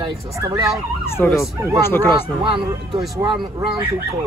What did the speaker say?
Я их оставлял. Оставлял, и пошла красная. То есть one run, two.